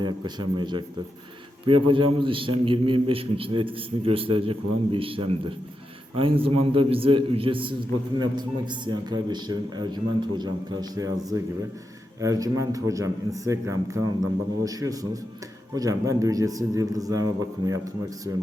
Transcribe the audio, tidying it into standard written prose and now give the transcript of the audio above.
Yaklaşamayacaktır. Bu yapacağımız işlem 20-25 gün içinde etkisini gösterecek olan bir işlemdir. Aynı zamanda bize ücretsiz bakım yaptırmak isteyen kardeşlerim, Ercüment Hocam karşıda yazdığı gibi Ercüment Hocam Instagram kanalından bana ulaşıyorsunuz. Hocam, ben de ücretsiz yıldızname bakımı yaptırmak istiyorum.